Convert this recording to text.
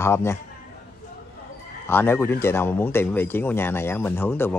Home nha. Nếu cô chú anh chị nào mà muốn tìm vị trí ngôi nhà này á, mình hướng từ